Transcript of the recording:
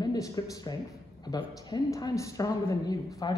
Tremendous grip strength, about 10 times stronger than you, 5